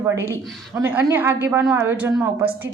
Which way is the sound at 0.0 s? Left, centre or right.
Centre.